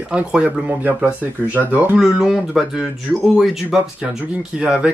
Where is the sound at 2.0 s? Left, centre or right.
Centre.